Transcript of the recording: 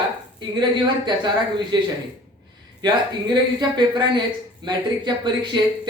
इंग्रजीवर त्याचा राग विशेष आहे. या इंग्रजीच्या पेपरानेच मॅट्रिकच्या परीक्षेत.